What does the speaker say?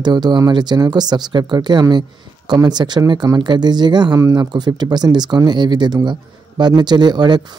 हो तो हमारे चैनल को सब्सक्राइब करके हमें कमेंट सेक्शन में कमेंट कर दीजिएगा, हम आपको 50% डिस्काउंट में ये भी दे दूँगा। बाद में चलिए और एक।